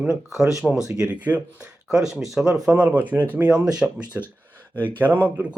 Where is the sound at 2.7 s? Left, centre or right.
Centre.